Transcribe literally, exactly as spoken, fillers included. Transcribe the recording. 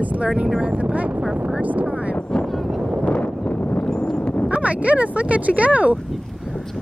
Learning to ride the bike for our first time. Oh my goodness, look at you go!